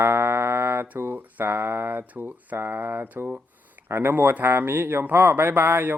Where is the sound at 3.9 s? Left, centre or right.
Right.